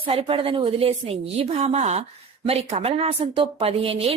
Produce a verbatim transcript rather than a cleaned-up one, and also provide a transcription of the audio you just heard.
సరిపడదని వదిలేసిన ఈ భామ మరి కమల్ హాసన్తో పదిహేనేళ్ళు.